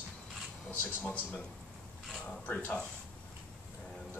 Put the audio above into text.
6 months have been pretty tough. And